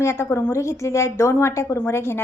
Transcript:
मी आता कुरमुरे घेतलेले आहेत, 2 वाट्या कुरमुरे घेणार.